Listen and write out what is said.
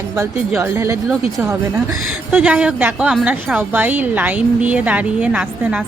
এক বালতি জল ঢেলে দিলেও কিছু হবে না। তো যাই হোক, দেখো আমরা সবাই লাইন দিয়ে দাঁড়িয়ে নাচতে নাচতে।